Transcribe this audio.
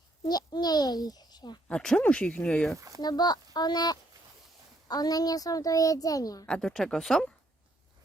Nie, nie je ich się. A czemu się ich nie je? No bo one nie są do jedzenia. A do czego są?